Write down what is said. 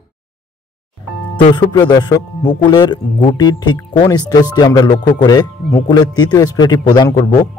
তো সুপ্রিয় দর্শক, মুকুলের গুটির ঠিক কোন স্টেজটি আমরা লক্ষ্য করে মুকুলের তৃতীয় স্প্রেটি প্রদান করব।